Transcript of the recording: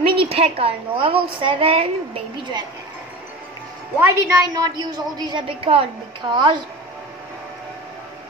Mini P.E.K.K.A. and the level 7 Baby Dragon. Why did I not use all these epic cards? Because